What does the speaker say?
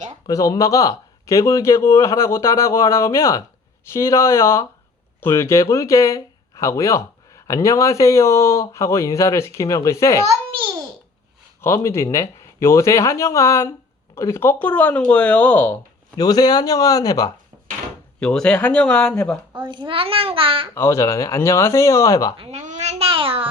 그래서 엄마가 개굴개굴 하라고 따라고 하라고 하면 싫어요. 굴게굴게 하고요. 안녕하세요 하고 인사를 시키면 글쎄 거미. 거미도 있네. 요새 한영한 이렇게 거꾸로 하는 거예요. 요새 한영한 해봐. 요새 한영한 해봐. 어디 하는가? 아우 잘하네. 안녕하세요 해봐. 안녕하세요.